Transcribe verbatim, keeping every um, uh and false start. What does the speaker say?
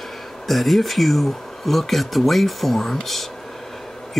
That if you look at the waveforms,